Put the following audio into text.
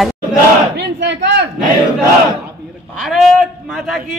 बिन सहकार नहीं। भारत माता की।